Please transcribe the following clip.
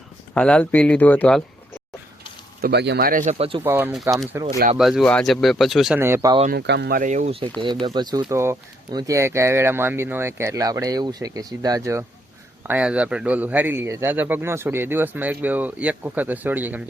હાલ હાલ, પી લીધું હોય તો હાલ. તો બાકી મારે છે પછું પાવાનું કામ શરૂ, એટલે આ બાજુ આ જે બે પછું છે ને એ પાવાનું કામ મારે એવું છે કે એ બે પછું તો હું ત્યાં એક વેળામાં આંબી ન હોય કે, એટલે આપણે એવું છે કે સીધા જ અહીંયા જ આપણે ડોલું હારી લઈએ, જાજા પગ ન છોડીએ, દિવસમાં એક બે એક વખત જ છોડીએ કેમ.